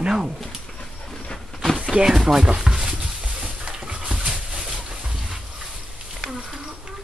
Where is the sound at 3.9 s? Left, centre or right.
Right.